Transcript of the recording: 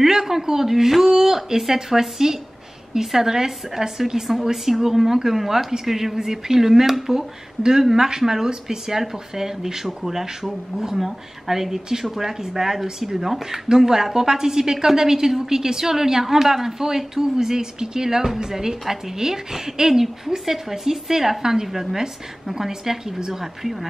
Le concours du jour, et cette fois-ci, il s'adresse à ceux qui sont aussi gourmands que moi, puisque je vous ai pris le même pot de marshmallow spécial pour faire des chocolats chauds gourmands avec des petits chocolats qui se baladent aussi dedans. Donc voilà, pour participer, comme d'habitude, vous cliquez sur le lien en barre d'infos et tout vous est expliqué là où vous allez atterrir. Et du coup, cette fois-ci, c'est la fin du Vlogmas. Donc on espère qu'il vous aura plu. On a